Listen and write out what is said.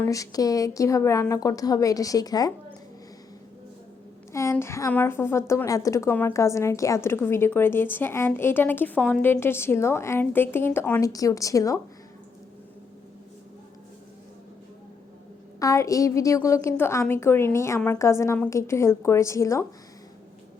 মানুষকে কিভাবে রান্না করতে হবে এটা শেখায়। অ্যান্ড আমার ফুফাতো বোন এতটুকু, আমার কাজিন আর কি এতটুকু ভিডিও করে দিয়েছে। অ্যান্ড এটা নাকি ফন্ডেন্টের ছিল অ্যান্ড দেখতে কিন্তু অনেক কিউট ছিল। আর এই ভিডিওগুলো কিন্তু আমি করিনি, আমার কাজিন আমাকে একটু হেল্প করেছিল।